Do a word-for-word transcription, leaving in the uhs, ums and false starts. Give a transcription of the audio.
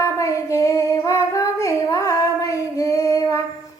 बाई घेवा ग घेवा बाई घेवा.